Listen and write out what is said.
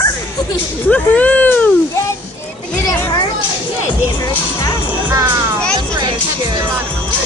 Woohoo! Did it hurt? Yeah, it did hurt. Oh.